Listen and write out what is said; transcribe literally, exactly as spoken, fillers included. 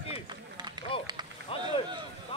Bravo. Anđele.